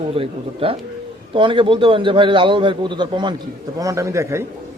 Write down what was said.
কবুতর এই কবুতরটা। তো অনেকে বলতে পারেন যে ভাই আলাল ভাইয়ের কবুতর, তার প্রমাণ কি? তো প্রমাণটা আমি দেখাই।